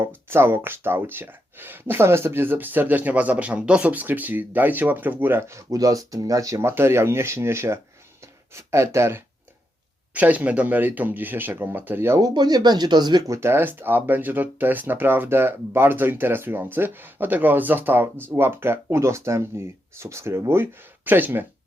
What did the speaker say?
Całokształcie. Na samym wstępie serdecznie Was zapraszam do subskrypcji, dajcie łapkę w górę, udostępniajcie materiał, niech się niesie w eter. Przejdźmy do meritum dzisiejszego materiału, bo nie będzie to zwykły test, a będzie to test naprawdę bardzo interesujący. Dlatego zostaw łapkę, udostępnij, subskrybuj. Przejdźmy.